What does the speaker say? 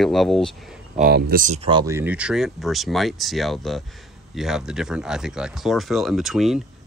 Levels. This is probably a nutrient versus mite. See how you have the different, I think, like chlorophyll in between.